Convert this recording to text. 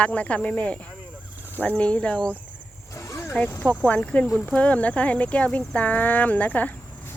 นะคะแม่แม่ๆวันนี้เรา ให้พ่อควานขึ้นบุญเพิ่มนะคะ ให้แม่แก้ววิ่งตามนะคะ